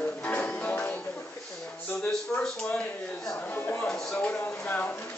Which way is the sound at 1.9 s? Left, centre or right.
Centre.